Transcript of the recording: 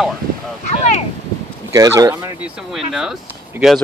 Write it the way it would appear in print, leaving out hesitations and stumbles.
Okay. You guys are. I'm going to do some windows. You guys.